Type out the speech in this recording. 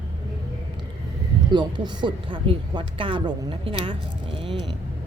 หลวงปู่ฝุดค่ะพี่วัดกาหลงนะพี่นะนี่